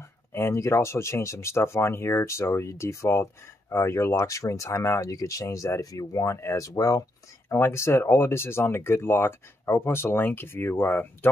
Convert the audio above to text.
And you could also change some stuff on here. So you default your lock screen timeout, you could change that if you want as well. And like I said, all of this is on the Goodlock. I will post a link if you don't.